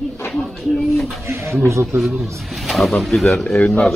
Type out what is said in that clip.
Şunu uzatabilir misin? Adam gider evini alır.